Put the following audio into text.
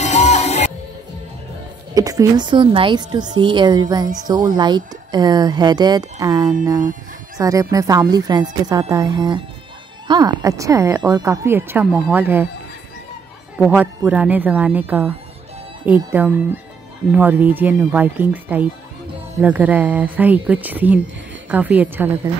It feels so nice to see everyone so light headed and सारे अपने family friends के साथ आए हैं। हाँ, अच्छा है और काफ़ी अच्छा माहौल है, बहुत पुराने ज़माने का एकदम Norwegian Vikings type लग रहा है, ऐसा ही कुछ सीन काफ़ी अच्छा लग रहा है।